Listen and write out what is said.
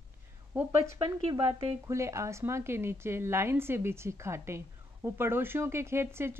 वो बचपन की बातें, खुले आसमां के नीचे लाइन से बिछी खाटें, वो पड़ोसियों के खेत से।